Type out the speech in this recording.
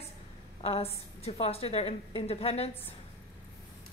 To foster their independence.